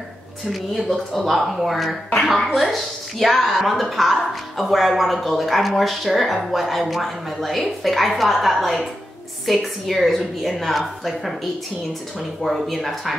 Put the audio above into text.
To me, it looked a lot more accomplished. Yeah, I'm on the path of where I want to go. Like, I'm more sure of what I want in my life. Like, I thought that like 6 years would be enough, like from 18 to 24 would be enough time.